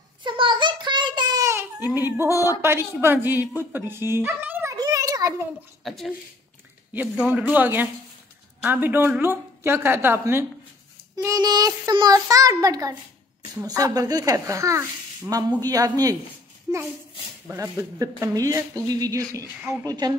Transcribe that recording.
समोसे खाए थे। ये मेरी बहुत प्यारी सी भांजी, बहुत प्यारी सी। अच्छा, ये अब डोंडलू आ गया। हाँ भी डोंडलू, क्या खाया था आपने? मैंने समोसा और बर्गर। समोसा और बर्गर खाया था? हाँ। मामू की याद नहीं आई? नहीं। बड़ा बदतमीज है तू भी, वीडियो से आउट हो चल।